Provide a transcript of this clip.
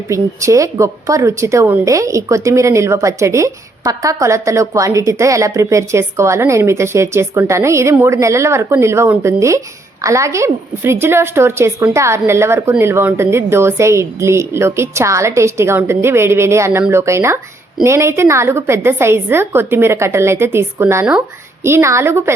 అనిపించే గొప్ప రుచితో ఉండే ఈ కొత్తిమీర నిల్వ పచ్చడి పక్కా కొలతలో క్వాంటిటీతో ఎలా ప్రిపేర్ చేసుకోవాలో నేను మీతో షేర్ చేసుకుంటాను. ఇది 3 నెలల వరకు నిల్వ ఉంటుంది. అలాగే ఫ్రిడ్జ్లో స్టోర్ చేసుకుంటే 6 నెలల వరకు నిల్వ ఉంటుంది. దోశ, ఇడ్లీలోకి చాలా టేస్టీగా ఉంటుంది, వేడి వేడి అన్నంలోకైనా. నేనైతే 4 పెద్ద సైజు కొత్తిమీర కట్టలను అయితే తీసుకున్నాను. ఈ 4